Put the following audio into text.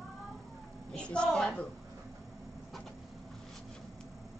This is Gabu.